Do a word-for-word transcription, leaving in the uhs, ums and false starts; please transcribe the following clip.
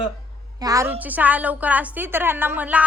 ह्या आरूची शाळा लवकर असती तर ह्यांना म्हणलं.